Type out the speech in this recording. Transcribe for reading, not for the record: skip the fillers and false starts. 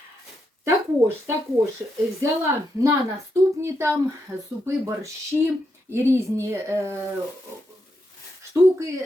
Також взяла на наступні там супи, борщі і різні штуки.